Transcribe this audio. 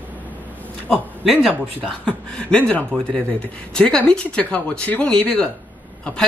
렌즈 한번 봅시다. 렌즈를 한번 보여드려야 되겠다. 제가 미친 척하고 70200을